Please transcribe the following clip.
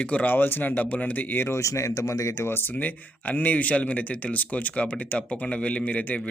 మీకు రావాల్సిన డబ్బులు అనేది ఏ రోజున ఎంతమందికి అయితే వస్తుంది, అన్ని విషయాలు మీరైతే తెలుసుకోవచ్చు. కాబట్టి తప్పకుండా వెళ్ళి మీరైతే.